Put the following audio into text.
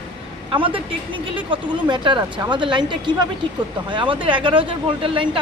আমাদের টেকনিক্যালি কতগুলো ম্যাটার আছে, আমাদের লাইনটা কিভাবে ঠিক করতে হয়। আমাদের 11,000 ভোল্টের লাইনটা।